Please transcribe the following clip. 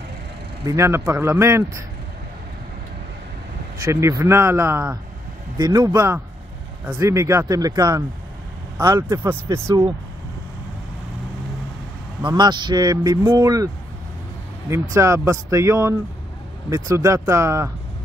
בניין הפרלמנט שנבנה על הדנובה. אז אם הגעתם לכאן, אל תפספסו. ממש ממול נמצא בסטיון, מצודת.